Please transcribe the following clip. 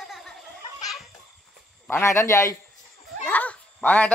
Bạn này tên gì? Bạn này.